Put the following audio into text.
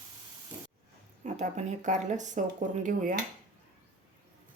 आता आपण हे कारलं सर्व करून घेऊया.